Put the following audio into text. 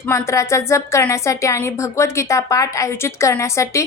मंत्राचा जप करण्यासाठी आणि भगवद्गीता पाठ आयोजित करण्यासाठी.